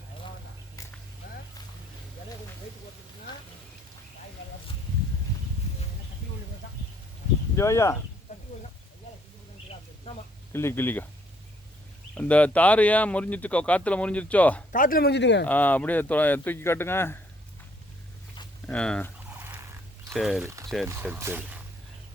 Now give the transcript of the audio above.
இங்க ஐயா, கிள்ளி கிள்ளிக்கா. அந்த தாறு ஏன் முறிஞ்சிட்டு காற்றுல முறிஞ்சிருச்சோ? காற்றுல முடிஞ்சிட்டுங்க. ஆ, அப்படியே தூக்கி காட்டுங்க. ஆ, சரி சரி சரி சரி.